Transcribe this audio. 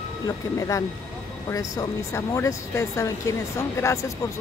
Lo que me dan. Por eso, mis amores, ustedes saben quiénes son. Gracias por su